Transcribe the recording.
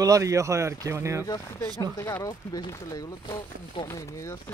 ইয়ে হয় আর কি, মানে নিউ জার্সিতে এখান থেকে আরো বেশি চলে, এগুলো তো কমই। New jersey.